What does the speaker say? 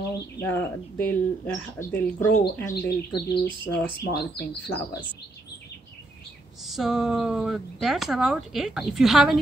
They'll grow and they'll produce small pink flowers. So that's about it. If you have any